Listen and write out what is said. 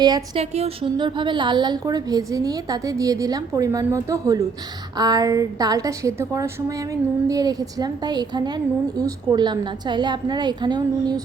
পেঁয়াজটাকেও সুন্দরভাবে লাল লাল করে ভেজে নিয়ে তাতে দিয়ে দিলাম পরিমাণ মতো হলুদ। আর ডালটা সেদ্ধ করার সময় আমি নুন দিয়ে রেখেছিলাম, তাই এখানে আর নুন ইউজ করলাম না। চাইলে আপনারা এখানেও নুন ইউজ।